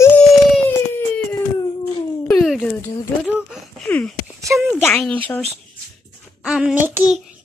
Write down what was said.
Some dinosaurs. Mickey.